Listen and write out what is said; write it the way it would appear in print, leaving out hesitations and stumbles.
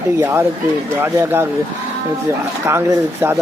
யாருக்கு பாஜக காங்கிரஸுக்கு சாதகமாக.